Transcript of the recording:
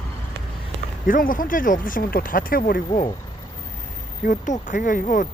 이런 거 손재주 없으시면 또 다 태워버리고, 이거 또 그러니까 이거.